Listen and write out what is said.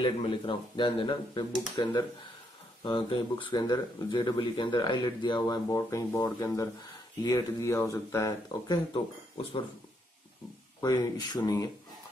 Eyelet में लिख रहा हूँ, ध्यान देना। बुक के अंदर, कहीं बुक्स के अंदर JEE के अंदर आईलेट दिया हुआ है, बोर्ड कहीं बोर्ड के अंदर लिएट दिया हो सकता है। ओके, तो उस पर कोई इश्यू नहीं है।